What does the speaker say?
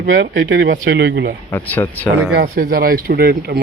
এইটারই বাচ্চা হলো ওইগুলা। আচ্ছা আচ্ছা। অনেকে আছে যারা স্টুডেন্ট।